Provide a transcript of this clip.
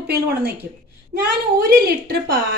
കുപ്പികൾ കൊണ്ടുവന്ന് വയ്ക്കും. ഞാൻ 1 ലിറ്റർ പാൽ.